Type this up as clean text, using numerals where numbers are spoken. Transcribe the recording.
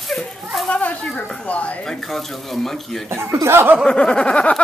I love how she replied. If I called you a little monkey, I'd get arrested. No.